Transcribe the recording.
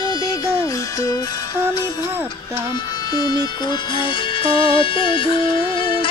যদি গাইতো আমি ভাবতাম তুমি কোথায় কত দূর।